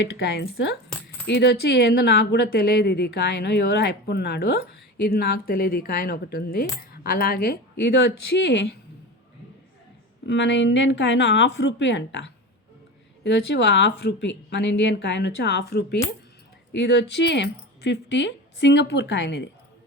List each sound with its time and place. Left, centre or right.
0.0 s speech: left
10.2 s speech: left